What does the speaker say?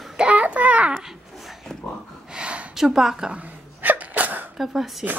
Dada. Chewbacca. Chewbacca. God bless you.